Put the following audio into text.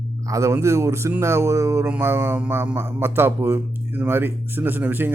அதை வந்து ஒரு சின்ன ஒரு மத்தாப்பு இந்த மாதிரி சின்ன சின்ன விஷயங்கள்.